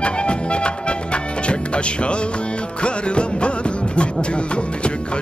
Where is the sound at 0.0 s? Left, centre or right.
Left.